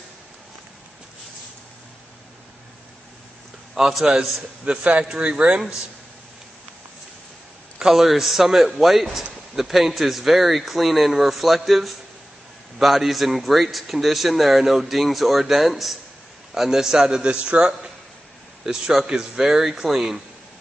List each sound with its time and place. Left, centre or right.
3.7 s speech: centre
7.8 s a man's voice: centre; by 17.9 s right
18.7 s speech: centre